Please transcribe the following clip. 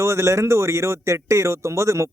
20லேருந்து ஒரு 28, 29,